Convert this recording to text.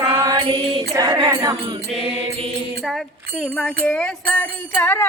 காளி சரணம் தேவி. சக்தி மகேஸ்வரி.